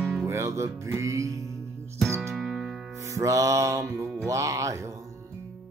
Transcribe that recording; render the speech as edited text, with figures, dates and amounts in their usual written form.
Well, the beast from the wild.